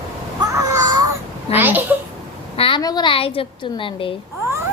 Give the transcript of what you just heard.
ఆమె కూడా హాయ్ చెప్తుందండి.